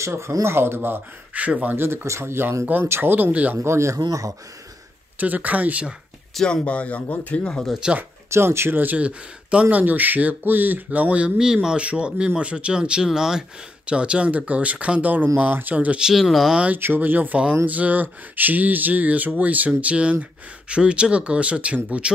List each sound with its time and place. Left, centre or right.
0.0 s speech: right
1.3 s speech: right
1.8 s speech: right
3.5 s a man's voice: right
5.2 s speech: right
6.4 s speech: left
7.8 s speech: centre
8.3 s speech: right
8.9 s speech: right
11.3 s speech: centre
13.8 s speech: right
16.0 s speech: centre
16.7 s speech: right